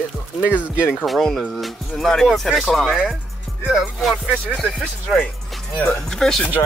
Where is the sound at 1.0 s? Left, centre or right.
Centre.